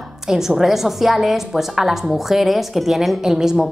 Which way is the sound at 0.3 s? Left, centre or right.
Centre.